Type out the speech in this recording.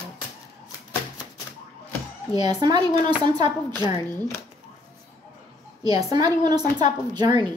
Yeah, somebody went on some type of journey. Yeah, somebody went on some type of journey.